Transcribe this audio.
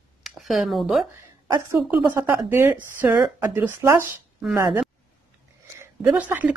في موضوع، غتكتبوا بكل بساطة dear sir، غديروا slash madam. دابا شرحت لكم.